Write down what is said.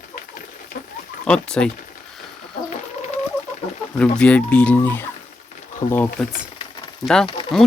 От цей любвеобільний хлопець. Да?